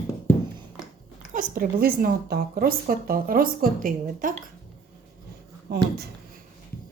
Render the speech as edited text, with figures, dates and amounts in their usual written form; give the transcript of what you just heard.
Ось приблизно отак. Розкотили, так? От.